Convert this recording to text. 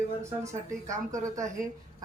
बेवारसांसाठी काम करत आहे.